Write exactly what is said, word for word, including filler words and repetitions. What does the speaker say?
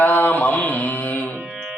ராமம்.